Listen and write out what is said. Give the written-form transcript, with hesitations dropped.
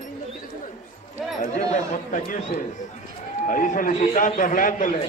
Las yeguas montañeses, ahí solicitando, hablándole.